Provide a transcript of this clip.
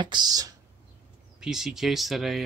PC case that I